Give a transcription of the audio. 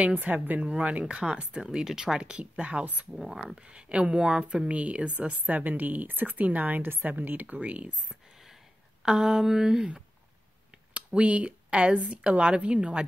Things have been running constantly to try to keep the house warm. And warm for me is a 70, 69 to 70 degrees. We, as a lot of you know, I